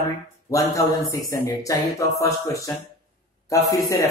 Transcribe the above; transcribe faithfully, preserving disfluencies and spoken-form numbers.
One thousand six hundred. चाहिए तो आप फर्स्ट क्वेश्चन का फिर से।